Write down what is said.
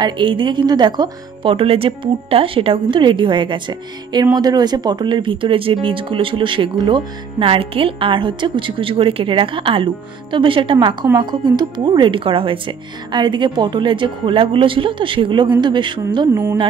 আর এইদিকে কিন্তু দেখো পটলের যে পুরটা সেটাও কিন্তু রেডি হয়ে গেছে। এর মধ্যে রয়েছে পটলের ভিতরে যে বীজগুলো ছিল সেগুলো, নারকেল আর হচ্ছে কুচি কুচি করে কেটে রাখা আলু। তো বেশ একটা মাখো মাখো কিন্তু পুর রেডি করা হয়েছে। আর এদিকে পটলের যে খোলাগুলো ছিল তো সেগুলো কিন্তু বেশ সুন্দর নুন আর